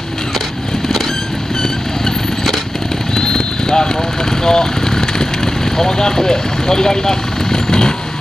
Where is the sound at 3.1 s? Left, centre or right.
Left.